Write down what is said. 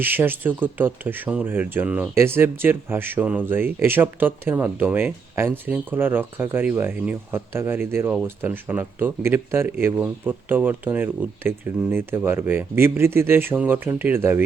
বিশ্বাসযোগ্য তথ্য সংগ্রহের জন্য। এসএফজের ভাষ্য অনুযায়ী, এসব তথ্যের মাধ্যমে আইনশৃঙ্খলা রক্ষাকারী বাহিনী হত্যাকারীদের অবস্থান শনাক্ত, গ্রেপ্তার এবং প্রত্যাবর্তনের উদ্যোগ নিতে পারবে। বিবৃতিতে সংগঠনটির দাবি,